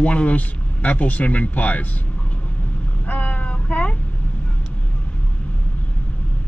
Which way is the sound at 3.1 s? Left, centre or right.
Left.